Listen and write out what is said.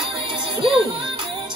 Ooh.